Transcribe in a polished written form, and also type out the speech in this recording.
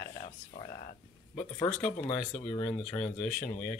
Us for that. But the first couple nights that we were in the transition, we